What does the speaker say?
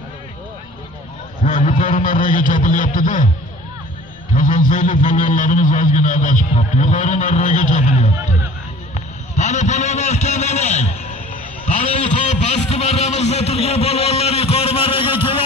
Va yuqori marraga chopilyapti-da. Kazonsaylik polvonlarimiz ozgina adashib qolibdi. Yuqori marraga chopilyapti. Qani polvon mahkam bo'ling. Qani yuqori pastki marramizda turgan polvonlar yuqori marraga.